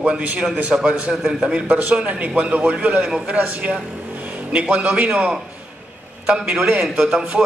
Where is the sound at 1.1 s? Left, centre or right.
Centre.